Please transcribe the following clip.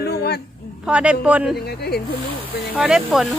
ลูกว่า พอได้ปน เป็นยังไงก็เห็นคุณลูกเป็นยังไง พอได้ปน